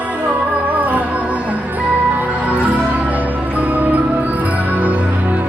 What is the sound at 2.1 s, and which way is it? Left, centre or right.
Music, right.